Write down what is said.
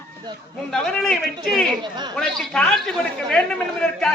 உன் தவநிலை வெற்றி உனக்கு காட்சி கொடுக்க வேண்டும் என்பதற்காக.